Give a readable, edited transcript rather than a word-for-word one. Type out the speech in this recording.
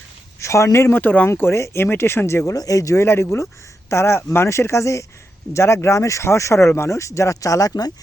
স্বর্ণের মতো রং করে ইমিটেশন যেগুলো, এই জুয়েলারিগুলো তারা মানুষের কাছে, যারা গ্রামের সহজ সরল মানুষ, যারা চালাক নয়।